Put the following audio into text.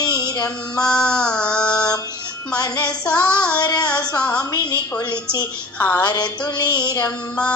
మనసారా స్వామిని కొలిచి హారతులీరమ్మా.